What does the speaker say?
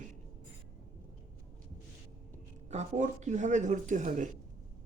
কাপড় কীভাবে ধরতে হবে?